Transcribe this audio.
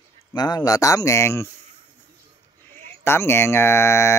Đó là 8.000. 8.000.